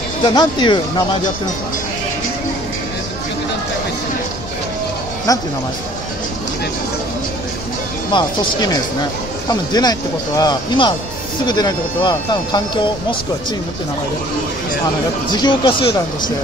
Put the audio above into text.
じゃあ、なんていう名前でやってるんですか？なんていう名前ですか？まあ、組織名ですね。多分出ないってことは、今すぐ出ないってことは、多分環境もしくはチームっていう名前で、事業家集団として。